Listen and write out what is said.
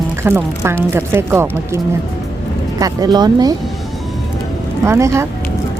ขนมปังกับไส้กรอกมากินกัน กัดเลยร้อนไหม ร้อนไหมครับ?